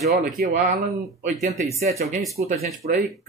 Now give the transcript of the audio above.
Aqui, o Alan 87. Alguém escuta a gente por aí?